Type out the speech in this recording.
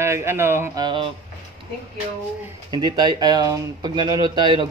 Ano, Thank you. Hindi tayo, pag nanonood tayo,